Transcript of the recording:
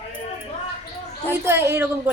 তুই তো এইরকম।